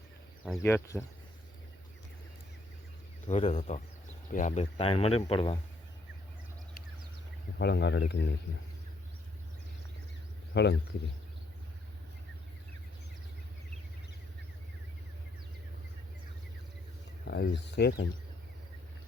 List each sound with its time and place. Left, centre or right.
0.4 s speech: centre
3.2 s speech: left
7.6 s speech: left
10.5 s speech: left
17.2 s speech: left